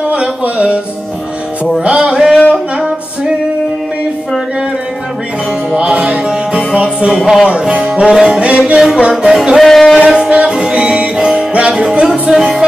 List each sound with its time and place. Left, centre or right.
0.1 s a sound: right
1.9 s music: right
5.8 s music: right
7.2 s music: centre
9.1 s music: centre
9.6 s a sound: centre
9.9 s music: centre